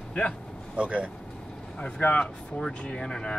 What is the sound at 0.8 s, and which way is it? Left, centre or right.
Speech, right.